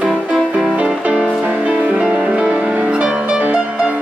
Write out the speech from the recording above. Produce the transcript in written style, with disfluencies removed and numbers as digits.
(no speech)